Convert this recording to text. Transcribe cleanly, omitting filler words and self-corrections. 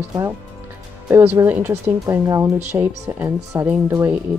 But it was really interesting playing around with shapes and studying the way it